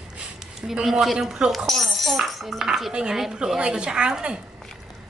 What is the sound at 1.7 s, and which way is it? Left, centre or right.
Dishes, centre.